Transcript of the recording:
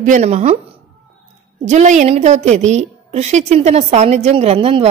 నమః. జూలై 8వ తేదీ ఋషి చింతన సాన్నిధ్యం గ్రంథం ద్వారా.